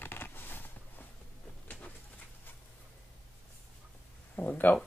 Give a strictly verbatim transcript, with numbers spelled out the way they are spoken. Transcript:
Here we go.